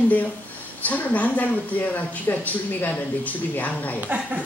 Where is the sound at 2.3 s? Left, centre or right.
Left.